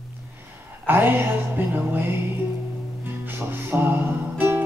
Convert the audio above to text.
I have been away for far.